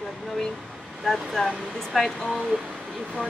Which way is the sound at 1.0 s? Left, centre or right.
Centre.